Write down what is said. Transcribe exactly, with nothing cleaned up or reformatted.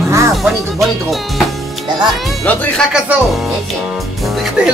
אה, בוא נד- בוא נדרוך. דרכתי. לא דריכה כזו! איזה? דריכת.